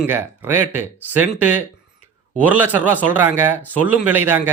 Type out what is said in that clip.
Rate cent 1 லட்ச ரூபா சொல்கிறாங்க. சொல்லும் விலைதாங்க.